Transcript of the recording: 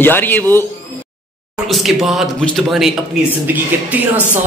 यार ये वो। और उसके बाद मुज्तबा ने अपनी जिंदगी के 13 साल।